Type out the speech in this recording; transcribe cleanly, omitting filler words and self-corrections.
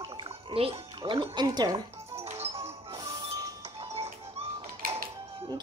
Wait, let me enter.